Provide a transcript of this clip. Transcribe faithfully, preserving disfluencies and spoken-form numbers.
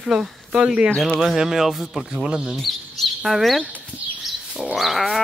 Todo el día. Ya no voy a enseñar mi outfit porque se burlan de mí. A ver. Wow.